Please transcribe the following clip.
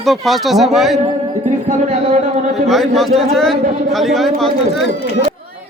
তো ফার্স্ট আছে ভাই, ভাই ফার্স্ট আছে, খালি গায়ে ফার্স্ট আছে।